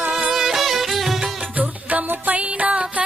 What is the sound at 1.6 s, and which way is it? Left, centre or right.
Music, right.